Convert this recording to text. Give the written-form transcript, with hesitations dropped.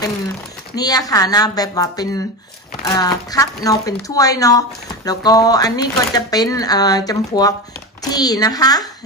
เป็นเนี่ยค่ะนะแบบว่าเป็น cup เนาะเป็นถ้วยเนาะแล้วก็อันนี้ก็จะเป็นจำพวกที่นะคะ